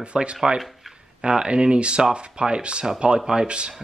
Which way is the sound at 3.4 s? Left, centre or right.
Right.